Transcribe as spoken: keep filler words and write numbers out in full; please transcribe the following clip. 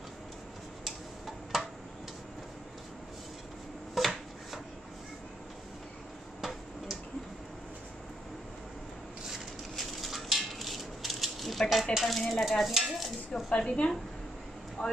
देखिए, ये butter paper मैंने लगा दिया है। अब इसके ऊपर भी मैं।